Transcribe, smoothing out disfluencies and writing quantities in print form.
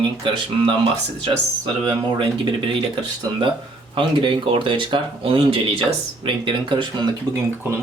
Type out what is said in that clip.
Karışımından bahsedeceğiz. Sarı ve mor rengi birbiriyle karıştığında hangi renk ortaya çıkar, onu inceleyeceğiz. Renklerin karışımındaki bugünkü konumuz.